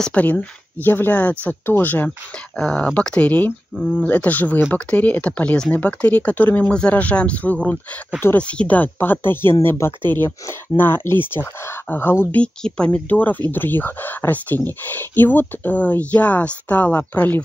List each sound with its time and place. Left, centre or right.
0.0 s speech: centre
2.0 s speech: centre; by 12.4 s left
12.4 s speech: centre